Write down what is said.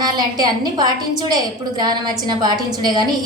అంటే అన్ని పాటించుడే, ఎప్పుడు గ్రహణం వచ్చినా పాటించుడే. కానీ.